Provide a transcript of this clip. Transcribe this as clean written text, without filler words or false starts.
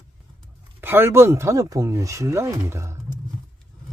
8번 단엽복륜 신라입니다.